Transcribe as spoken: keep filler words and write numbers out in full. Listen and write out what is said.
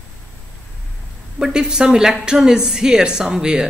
But if some electron is here somewhere,